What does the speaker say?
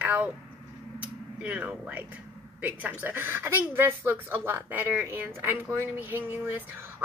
out, you know, like big time. So I think this looks a lot better, and I'm going to be hanging this